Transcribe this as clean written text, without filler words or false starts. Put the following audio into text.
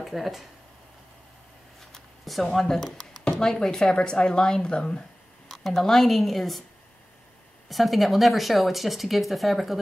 Like that. So on the lightweight fabrics, I lined them. And the lining is something that will never show. It's just to give the fabric a